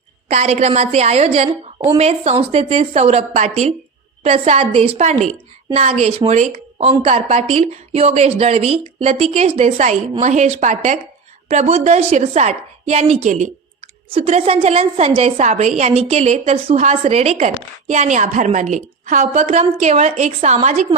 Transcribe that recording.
कार्यक्रमाचे आयोजन उमेद संस्थेचे सौरभ पाटील, प्रसाद देशपांडे, नागेश मुळीक, ओंकार पाटील, योगेश दळवी, लतिकेश देसाई, महेश पाठक, प्रबुद्ध शिरसाट यांनी केले. सूत्रसंचालन संजय साबळे यांनी केले, तर सुहास रेडेकर यांनी आभार मानले. हा उपक्रम केवळ एक सामाजिक